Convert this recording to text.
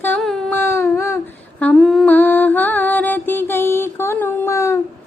అమ్మా హారతి గై కొనుమా.